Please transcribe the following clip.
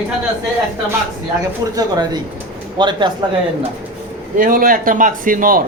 এখানে আছে একটা মাক্সি, আগে পরিচয় করাই দিই, পরে প্যাঁচ লাগাইয়েন না। এ হলো একটা মাক্সি নর।